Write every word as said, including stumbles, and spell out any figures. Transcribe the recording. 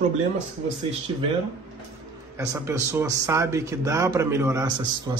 Problemas que vocês tiveram. Essa pessoa sabe que dá para melhorar essa situação.